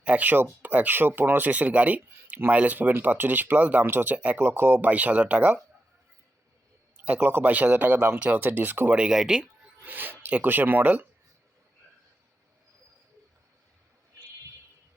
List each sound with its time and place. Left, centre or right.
0.0 s speech: centre
4.9 s speech: right
6.9 s speech: right
9.0 s speech: centre
9.8 s speech: right